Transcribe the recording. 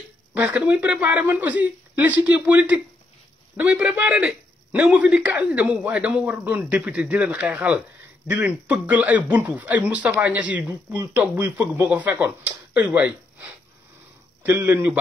Parce que damay préparer man aussi l'échiquier politique, damay préparer de. New ma fi di kaas dama, waaye dama war a doon député, di leen xeexal, di leen fëggal ay buntu, ay Moustapha Niasse yi buy toog buy fëgg moo ko fa fekkoon. Ay waay, jël leen ñu.